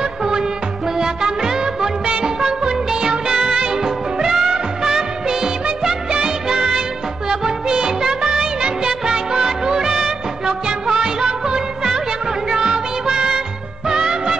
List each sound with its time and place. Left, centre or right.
0.2 s music: right
0.9 s music of bollywood: centre
3.8 s music: centre
6.2 s music of bollywood: centre
7.2 s music: right